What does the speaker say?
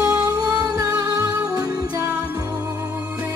나 혼자 노래.